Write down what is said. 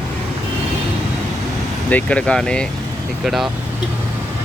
ఇక్కడ కానీ ఇక్కడ.